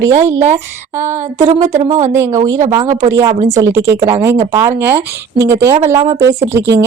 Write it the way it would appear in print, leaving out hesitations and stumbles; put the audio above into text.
இல்லை திரும்ப திரும்ப வந்து எங்கள் உயிரை வாங்க போறியா அப்படின்னு சொல்லிட்டு கேட்குறாங்க. இங்கே பாருங்க, நீங்கள் தேவையில்லாமல் பேசிட்டு இருக்கீங்க.